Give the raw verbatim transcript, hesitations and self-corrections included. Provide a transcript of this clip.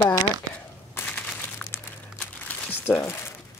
Back. Just a